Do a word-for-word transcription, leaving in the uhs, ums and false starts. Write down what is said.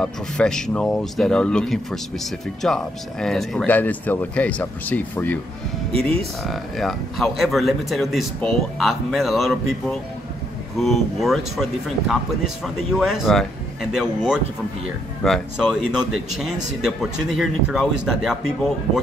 Professionals that are looking for specific jobs, and That's correct. That is still the case, I perceive, for you. It is. Uh, yeah. However, let me tell you this, Paul. I've met a lot of people who works for different companies from the U S Right. and they're working from here. Right. So, you know, the chance, the opportunity here in Nicaragua is that there are people working.